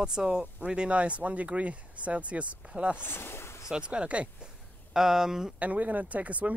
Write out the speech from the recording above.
Also really nice, 1 degree Celsius plus, so it's quite okay. And we're gonna take a swim.